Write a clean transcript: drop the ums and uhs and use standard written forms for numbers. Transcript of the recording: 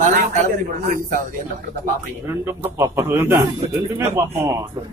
தளபதி படமும் ரிலீஸ் ஆகுது, எந்த படத்தை பாப்பீங்க? ரெண்டுமே பார்ப்போம், ரெண்டுமே பார்ப்போம்.